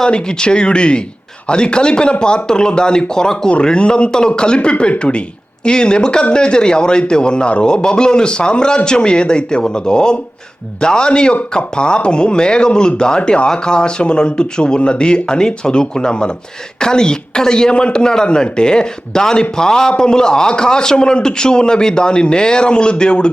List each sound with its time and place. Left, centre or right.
0.0 s a man's voice: centre